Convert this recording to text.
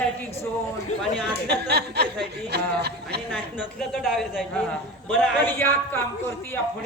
सोन. पाणी असलं तर उजव्या साईडी आणि नाही नसलं तर डाव्या साईडी. बरं. आई. पण या काम करती या.